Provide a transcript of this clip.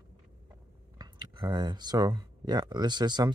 So yeah, this is something.